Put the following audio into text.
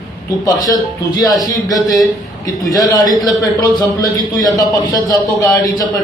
तू पक्षात, तुझी अशी गत आहे की तुझ्या गाडीतलं पेट्रोल संपलं की तू एका पक्षात जातो गाडीचं.